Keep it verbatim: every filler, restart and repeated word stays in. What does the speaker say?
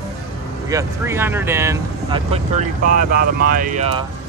We got three hundred in. I put thirty-five out of my uh,